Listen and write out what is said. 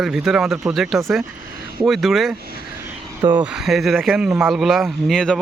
ভিতরে আমাদের প্রজেক্ট আছে ওই দূরে। তো এই যে দেখেন মালগুলা নিয়ে যাব।